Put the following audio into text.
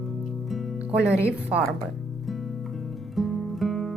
кольорів фарби.